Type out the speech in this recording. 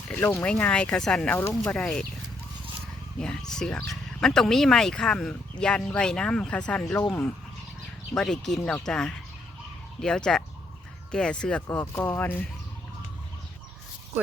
ล้มง่ายๆค่ะสั่นเอาลงบ่ได้ เนี่ยเสือก มันต้องมีไม้ค้ำยันไว้น้ำค่ะสั่นล่ม บ่ได้กินดอกจ้า เดี๋ยวจะ แก้เสือกออกก่อน